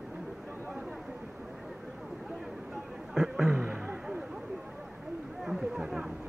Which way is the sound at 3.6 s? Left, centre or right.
Right.